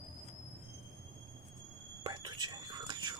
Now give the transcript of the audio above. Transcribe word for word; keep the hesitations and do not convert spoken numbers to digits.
Пойду чайник выключу.